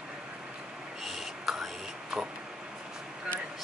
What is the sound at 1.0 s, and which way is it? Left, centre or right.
Whispering, centre.